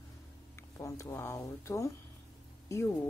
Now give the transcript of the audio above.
Ponto alto. E o